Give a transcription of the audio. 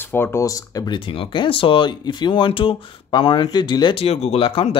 Photos, everything. Okay, so if you want to permanently delete your Google account,